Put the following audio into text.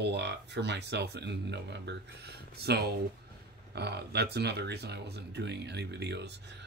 Lot for myself in November. So that's another reason I wasn't doing any videos.